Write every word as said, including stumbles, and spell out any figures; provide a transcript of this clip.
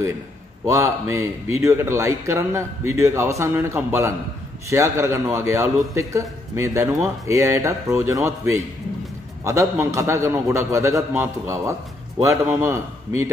වෙන්න. ඔයා මේ වීඩියෝ එකට ලයික් කරන්න, වීඩියෝ එක අවසන් වෙනකම් බලන්න. ෂෙයා කරගන්න ඔයාගේ යාළුවොත් එක්ක මේ දැනුම ඒ අයටත් ප්‍රයෝජනවත් වෙයි. අදත් මම කතා කරන ගොඩක් වැදගත් මාතෘකාවක්. ඔයාට මම මීට